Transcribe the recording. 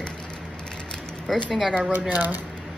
First thing I got wrote down.